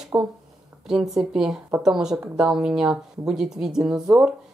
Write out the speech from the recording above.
В принципе, потом уже, когда у меня будет виден узор,